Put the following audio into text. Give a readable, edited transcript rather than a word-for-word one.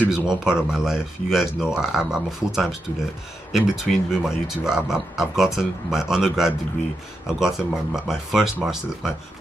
Is one part of my life. You guys know I'm a full-time student. In between doing my YouTube, I've gotten my undergrad degree. I've gotten my first master's, my